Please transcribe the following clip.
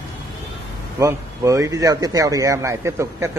Vâng, với video tiếp theo thì em lại tiếp tục test thử.